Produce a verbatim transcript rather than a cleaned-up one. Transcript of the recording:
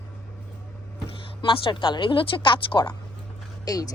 Mustard colour, এগুলো হচ্ছে কাজ করা। এই যে।